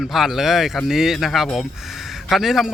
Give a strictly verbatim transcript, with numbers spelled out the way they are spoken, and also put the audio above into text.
พลาดเลยคันนี้นะครับผม คันนี้ทำ